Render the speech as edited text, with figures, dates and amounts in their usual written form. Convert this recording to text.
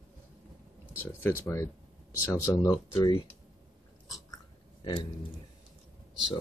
So it fits my Samsung Note 3, and so.